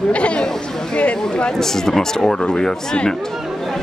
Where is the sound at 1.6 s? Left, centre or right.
Centre.